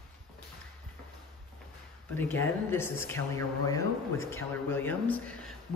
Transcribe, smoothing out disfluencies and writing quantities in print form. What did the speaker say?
But again, this is Kelly Arroyo with Keller Williams.